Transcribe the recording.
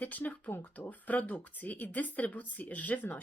Punktów produkcji i dystrybucji żywności.